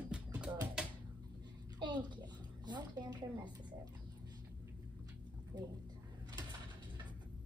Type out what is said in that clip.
Good. Thank you. No tantrum necessary. Wait.